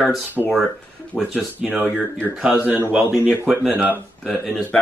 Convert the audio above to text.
Sport with just, you know, your cousin welding the equipment up in his